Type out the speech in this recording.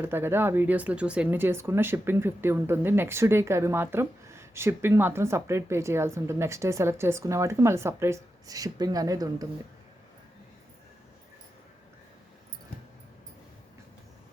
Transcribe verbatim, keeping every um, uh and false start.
పెడతా కదా, ఆ వీడియోస్లో చూసి ఎన్ని చేసుకున్నా షిప్పింగ్ ఫిఫ్టీ ఉంటుంది. నెక్స్ట్ డేకి అవి మాత్రం షిప్పింగ్ మాత్రం సపరేట్ పే చేయాల్సి ఉంటుంది. Next day select చేసుకునే వాటికి మళ్ళీ సపరేట్ షిప్పింగ్ అనేది ఉంటుంది.